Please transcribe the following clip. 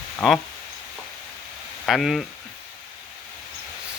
เอา คัน